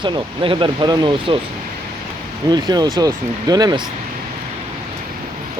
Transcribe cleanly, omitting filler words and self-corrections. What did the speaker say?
Ol, ne kadar paran olursa olsun, mülkün olursa olsun dönemezsin.